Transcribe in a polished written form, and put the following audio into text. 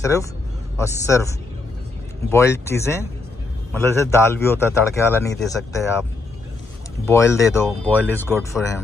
सिर्फ और सिर्फ बॉइल्ड चीज़ें, मतलब जैसे दाल भी होता है, तड़के वाला नहीं दे सकते आप, बॉयल दे दो, boil is good for him.